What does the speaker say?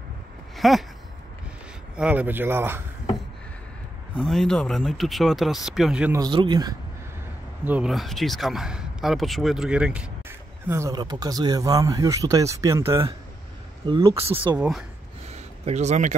Ha! Ale będzie lala. No i dobra, no i tu trzeba teraz spiąć jedno z drugim. Dobra, wciskam, ale potrzebuję drugiej ręki. No dobra, pokazuję wam. Już tutaj jest wpięte luksusowo. Także zamykam.